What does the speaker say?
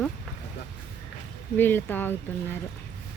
వీళ్ళు తాగుతున్నారు.